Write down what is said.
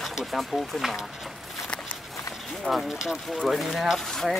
ขุดน้ำพุขึ้นมา สวยดีนะครับไม่